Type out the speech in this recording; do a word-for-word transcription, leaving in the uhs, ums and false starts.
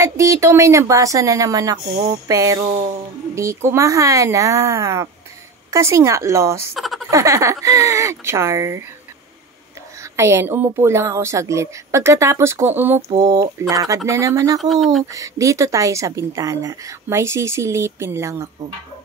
At dito may nabasa na naman ako pero di ko mahanap. Kasi nga lost. Char. Ayan, umupo lang ako saglit. Pagkatapos kong umupo, lakad na naman ako. Dito tayo sa bintana. May sisilipin lang ako.